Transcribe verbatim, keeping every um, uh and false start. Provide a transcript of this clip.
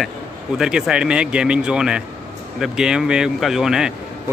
उधर के साइड में है गेमिंग जोन है, मतलब गेम वेम का जोन है।